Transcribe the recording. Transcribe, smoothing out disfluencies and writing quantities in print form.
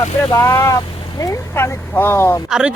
বাপৰে বাপ, এই পানীত ঢল। আৰু।